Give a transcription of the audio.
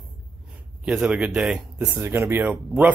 You guys have a good day. This is going to be a rough